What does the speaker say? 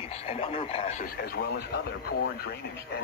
And underpasses as well as other poor drainage and